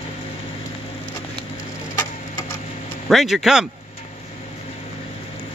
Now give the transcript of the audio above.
Ranger, come.